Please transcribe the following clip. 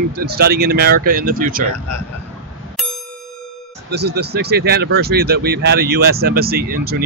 And studying in America in the future. This is the 60th anniversary that we've had a U.S. embassy in Tunisia.